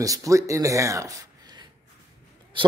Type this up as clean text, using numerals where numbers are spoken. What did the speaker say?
Split in half. So